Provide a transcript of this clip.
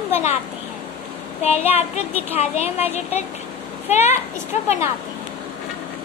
बनाते हैं। पहले आपको दिखा रहे हैं मैजिक ट्रक, फिर इसको बनाते हैं।